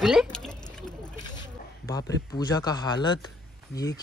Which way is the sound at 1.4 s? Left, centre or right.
Centre.